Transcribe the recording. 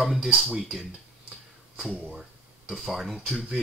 Coming this weekend for the final two videos.